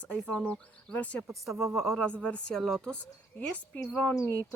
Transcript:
Avonu, wersja podstawowa oraz wersja Lotus. Jest piwonii, to